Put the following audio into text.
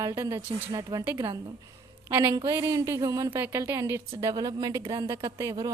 Galton రచించినటువంటి గ్రంథం. An enquiry into human faculty and its development గ్రంథకర్త ఎవరు?